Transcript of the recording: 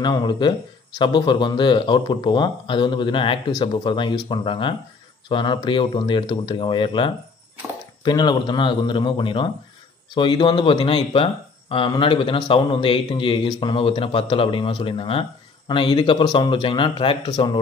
உங்களுக்கு சப்வூஃபருக்கு வந்து அவுட்புட் போகும். அது வந்து பார்த்திங்கன்னா ஆக்டிவ் சப்வூஃபர் தான் யூஸ் பண்ணுறாங்க. ஸோ அதனால் ப்ரீ அவுட் வந்து எடுத்து கொடுத்துருக்கேன் ஒயரில். பின்னில் கொடுத்தோம்னா அதுக்கு வந்து ரிமூவ் பண்ணிடும். ஸோ இது வந்து பார்த்திங்கன்னா இப்போ முன்னாடி பார்த்திங்கன்னா சவுண்ட் வந்து 8 இன்ச்சு யூஸ் பண்ணும்போது பார்த்திங்கன்னா பத்தலை அப்படிங்கிற மாதிரி சொல்லியிருந்தாங்க. ஆனால் இதுக்கப்புறம் சவுண்ட் வச்சாங்கன்னா டிராக்டர் சவுண்டோட.